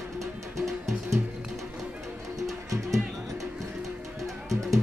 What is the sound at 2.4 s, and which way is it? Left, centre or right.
Music, right.